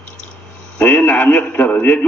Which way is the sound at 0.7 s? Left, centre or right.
Left.